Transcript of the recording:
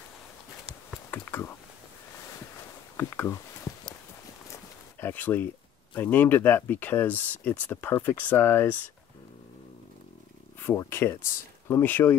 Good girl. Good girl. Actually, I named it that because it's the perfect size for kits. Let me show you.